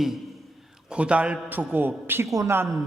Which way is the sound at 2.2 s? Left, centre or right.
Right.